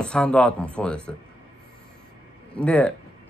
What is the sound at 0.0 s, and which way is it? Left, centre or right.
Speech, centre.